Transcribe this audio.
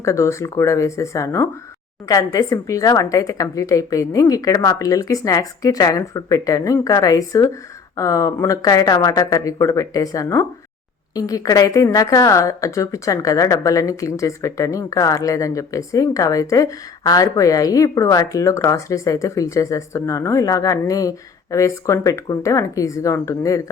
ఇంకా దోశలు కూడా వేసేసాను. ఇంకా అంతే, సింపుల్గా వంట అయితే కంప్లీట్ అయిపోయింది. ఇంక ఇక్కడ మా పిల్లలకి స్నాక్స్కి డ్రాగన్ ఫ్రూట్ పెట్టాను. ఇంకా రైస్, మునక్కాయ టమాటా కర్రీ కూడా పెట్టేశాను. ఇంక ఇక్కడైతే ఇందాక చూపించాను కదా, డబ్బాలన్నీ క్లీన్ చేసి పెట్టాను, ఇంకా ఆరలేదని చెప్పేసి ఇంకా అవైతే ఆరిపోయాయి. ఇప్పుడు వాటిల్లో గ్రాసరీస్ అయితే ఫిల్ చేసేస్తున్నాను. ఇలాగ అన్నీ వేసుకొని పెట్టుకుంటే మనకి ఈజీగా ఉంటుంది. ఏది.